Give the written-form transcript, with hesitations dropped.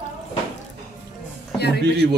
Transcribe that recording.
Убери.